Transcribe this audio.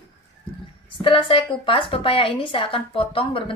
Setelah saya kupas pepaya ini, saya akan potong berbentuk.